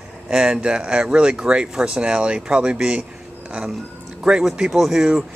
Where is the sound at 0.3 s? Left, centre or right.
Centre.